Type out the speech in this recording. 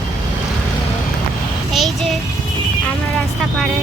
এই যে আমরা রাস্তা পার।